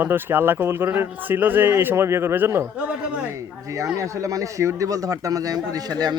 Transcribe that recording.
দোষ কি আল্লাহ কবুল করে ছিল যে এই সময় বিয়ে করবে জন্য? জি, আমি আসলে মানে শিওর দিয়ে বলতে পারতাম না যে আমি 25 সালে আমি।